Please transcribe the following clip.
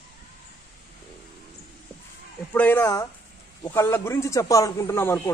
ఎప్పుడైనా ఒకళ్ళ గురించి చెప్పాలనుకుంటున్నాం అనుకోండి.